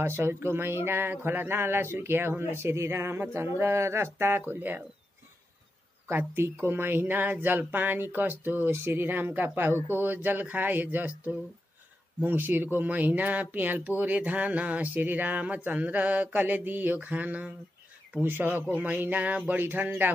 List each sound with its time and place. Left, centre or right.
0.0 s speech: right
6.0 s speech: right